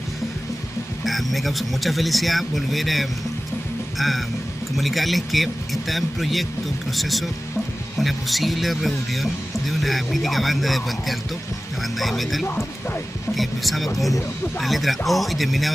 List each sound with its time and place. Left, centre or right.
1.0 s speech: centre
4.7 s speech: centre
12.4 s speech: left
13.3 s speech: centre